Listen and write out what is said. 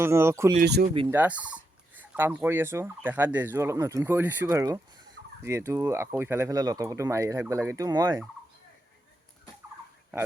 খুলি দিছোঁ, বিন্দাছ কাম কৰি আছোঁ। দেখাত ড্ৰেছযোৰ অলপ নতুন কৰি লৈছোঁ বাৰু, যিহেতু আকৌ ইফালে ইফালে লটপটো মাৰিয়ে থাকিব লাগেতো মই।